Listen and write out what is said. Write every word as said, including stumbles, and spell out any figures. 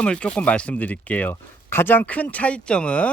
조금 말씀드릴게요. 가장 큰 차이점은